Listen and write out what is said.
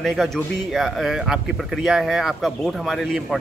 का जो भी आपकी प्रक्रिया है, आपका वोट हमारे लिए।